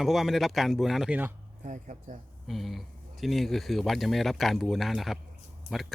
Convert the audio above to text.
เพราะว่าไม่ได้รับการบูรณะนะพี่เนาะ ใช่ครับใช่ ที่นี่ก็คือวัดยังไม่ได้รับการบูรณะนะครับ วัด